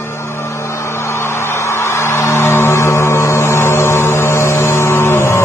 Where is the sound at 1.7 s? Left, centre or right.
Left.